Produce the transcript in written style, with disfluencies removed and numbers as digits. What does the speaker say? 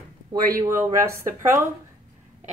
where you will rest the probe.